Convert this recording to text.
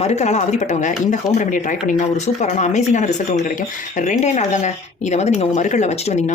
மருக்களால் அவதிப்பட்டவங்க இந்த home ரெமடியை try பண்ணிங்கன்னா ஒரு சூப்பரான அமேசிங்கான ரிசல்ட் உங்களுக்கு கிடைக்கும். ரெண்டே நாள் தாங்க. இதை வந்து நீங்கள் உங்கள் மருக்களில் வச்சுட்டு வந்தீங்கன்னா.